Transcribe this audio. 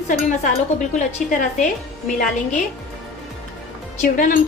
सभी मसालों को बिल्कुल अच्छी तरह से मिला लेंगे। चिवड़ा।